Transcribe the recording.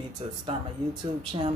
To start my YouTube channel.